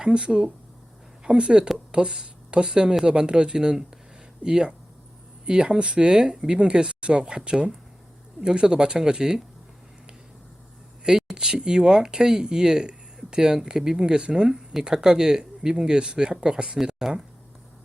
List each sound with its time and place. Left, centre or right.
0.0 s a woman's voice: right
11.0 s speech: centre